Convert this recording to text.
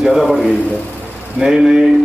ज़्यादा बढ़ गई है। नए नए।